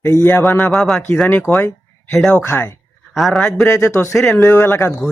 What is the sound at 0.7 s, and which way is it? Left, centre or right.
Speech, centre.